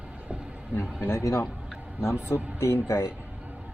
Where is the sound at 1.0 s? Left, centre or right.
Left.